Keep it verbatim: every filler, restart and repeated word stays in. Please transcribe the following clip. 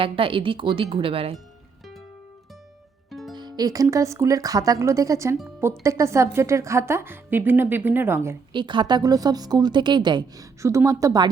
ব্যাগটা এদিক ওদিক ঘুরে বেড়ায়। এখানকার স্কুলের খাতাগুলো দেখেছেন? প্রত্যেকটা সাবজেক্টের খাতা বিভিন্ন বিভিন্ন রঙের। এই খাতাগুলো সব স্কুল থেকেই দেয়, শুধুমাত্র বাড়ি।